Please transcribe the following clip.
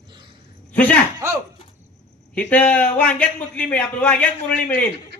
सुशा. हो. इथं वांग्यात मुतली मिळेल, आपलं वांग्यात मुरळी मिळेल.